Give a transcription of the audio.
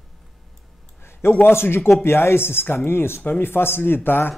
Eu gosto de copiar esses caminhos para me facilitar.